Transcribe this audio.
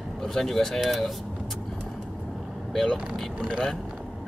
Barusan juga saya belok di bundaran.